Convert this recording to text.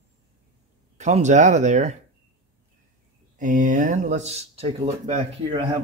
Comes out of there. And let's take a look back here. I have